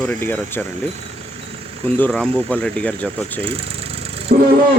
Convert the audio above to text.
రెడ్డి గారు వచ్చారండి. కుందూరు రాంభూపాల్ రెడ్డి గారి జత వచ్చాయి.